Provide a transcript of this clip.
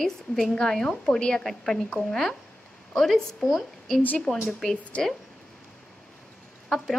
வெங்காயம் பொடியாக கட் பண்ணிக்கோங்க. ஒரு ஸ்பூன் இஞ்சி பூண்டு பேஸ்ட்டு, அப்புறம்.